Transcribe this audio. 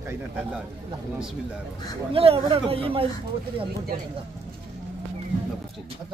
നിങ്ങൾ എവിടെ ഈ മാതിരി പോത്തിന് 80 കൊടുക്കണ്ട.